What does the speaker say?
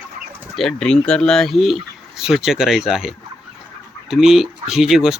त्या ड्रिंकरलाही स्वच्छ करायचं आहे. तुम्ही ही जी गोष्ट.